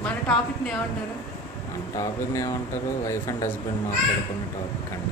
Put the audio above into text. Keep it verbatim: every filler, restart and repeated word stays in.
మన టాపిక్ని ఏమంటారు? మన టాపిక్ని ఏమంటారు? Wife and husband మాట్లాడుకునే టాపిక్ అంటారు.